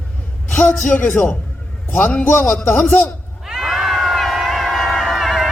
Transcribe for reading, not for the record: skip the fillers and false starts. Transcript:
타 지역에서 관광 왔다 함성!